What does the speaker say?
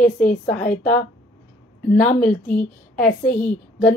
से सहायता न मिलती, ऐसे ही।